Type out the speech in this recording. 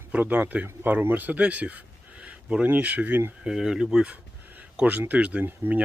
Продати пару мерседесів, бо раніше він любив кожен тиждень міняти.